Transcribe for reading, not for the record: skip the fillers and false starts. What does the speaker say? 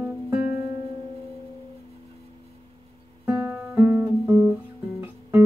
(no speech)